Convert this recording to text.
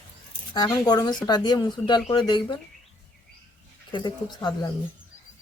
এখন গরমে সেটা দিয়ে মুসুর ডাল করে দেখবেন, খেতে খুব স্বাদ লাগবে।